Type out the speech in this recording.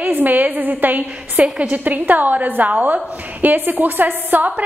Meses e tem cerca de 30 horas aula. E esse curso é só